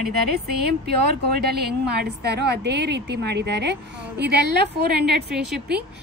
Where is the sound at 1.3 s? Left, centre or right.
Right.